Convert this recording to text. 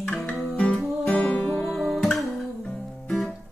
You.